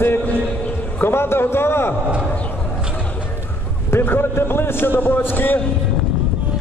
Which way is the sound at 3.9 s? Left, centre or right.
Left.